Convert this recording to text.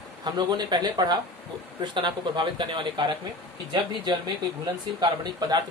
हम लोगों ने पहले पढ़ा पृष्ठ तनाव को प्रभावित करने वाले कारक में कि जब भी जल में कोई घुलनशील कार्बनिक पदार्थ।